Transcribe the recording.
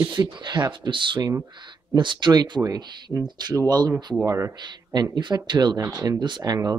If it have to swim in a straight way through the volume of water, and if I tell them in this angle,